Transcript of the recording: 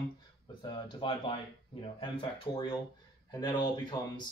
With divide by, you know, m factorial, and that all becomes